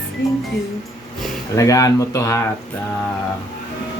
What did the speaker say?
Thank you. Alagaan mo to ha at